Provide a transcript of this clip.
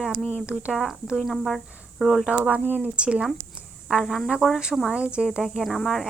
আমি 2 নাম্বার রোলটাও বানিয়ে নিচ্ছিলাম। আর রান্না করার সময় যে দেখেন আমার।